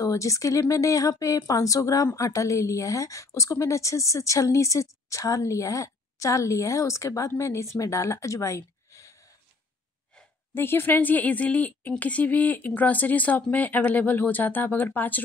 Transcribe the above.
तो जिसके लिए मैंने यहाँ पे 500 ग्राम आटा ले लिया है। उसको मैंने अच्छे से छलनी से छान लिया है, चाल लिया है। उसके बाद मैंने इसमें डाला अजवाइन। देखिए फ्रेंड्स, ये इजीली किसी भी ग्रॉसरी शॉप में अवेलेबल हो जाता है। आप अगर 5